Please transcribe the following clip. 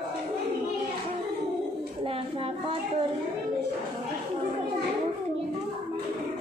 Nafaqatun.